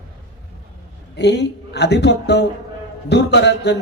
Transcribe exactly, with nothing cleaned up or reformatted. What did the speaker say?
এই আধিপত্য দূর করার জন্য।